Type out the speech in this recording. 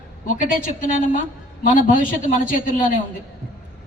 ఒకటే చెప్తున్నానమ్మా, మన భవిష్యత్తు మన చేతుల్లోనే ఉంది.